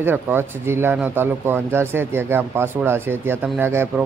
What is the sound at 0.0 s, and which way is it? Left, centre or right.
Speech, centre.